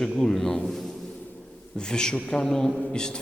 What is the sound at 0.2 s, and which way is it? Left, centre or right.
Speech, centre.